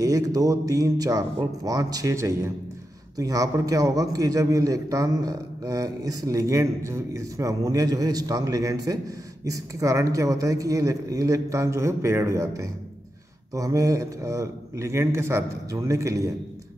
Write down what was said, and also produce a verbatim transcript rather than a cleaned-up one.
एक दो तीन चार और पाँच छः चाहिए। तो यहाँ पर क्या होगा कि जब ये इलेक्ट्रॉन इस लिगेंड, इसमें अमोनिया जो है स्ट्रांग लिगेंड से, इसके कारण क्या होता है कि ये इलेक्ट्रॉन जो है पेयर्ड हो जाते हैं। तो हमें लिगेंड के साथ जुड़ने के लिए।